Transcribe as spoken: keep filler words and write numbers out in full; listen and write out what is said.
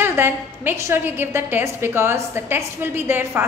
Till then, make sure you give the test because the test will be there fast.